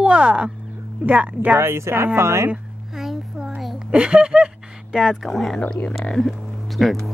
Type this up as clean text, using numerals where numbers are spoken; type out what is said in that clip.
Dad's Right, you say, I'm fine. I'm fine. Dad's gonna handle you, man. It's gonna.